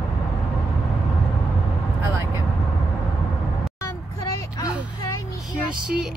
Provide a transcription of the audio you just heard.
I like it. Could I meet you? Here she